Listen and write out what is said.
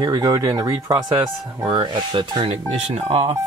Here we go during the read process. We're at the turn ignition off.